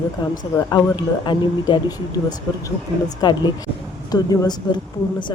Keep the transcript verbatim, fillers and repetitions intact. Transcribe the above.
काम सगळं आवरलं आणि मी त्या दिवशी दिवसभर झोपूनच काढले. तो दिवसभर पूर्ण.